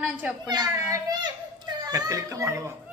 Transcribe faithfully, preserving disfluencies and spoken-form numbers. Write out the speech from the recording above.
చెప్పు నాన్న. కత్తిలిక్క మండలం.